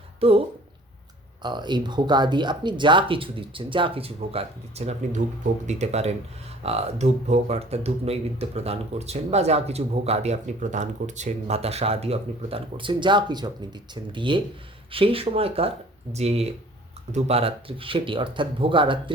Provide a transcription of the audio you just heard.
তো এই ভোগাদি আপনি যা কিছু দিচ্ছেন, যা কিছু ভোগাদি দিচ্ছেন, আপনি ধূপ ভোগ দিতে পারেন, ধূপ ভোগ অর্থাৎ ধূপ নৈবেদ্য প্রদান করছেন, বা যা কিছু ভোগ আদি আপনি প্রদান করছেন, বাতাসা আদিও আপনি প্রদান করছেন, যা কিছু আপনি দিচ্ছেন, দিয়ে সেই সময়কার যে ধূপারাত্রিক সেটি অর্থাৎ ভোগারাত্রিক।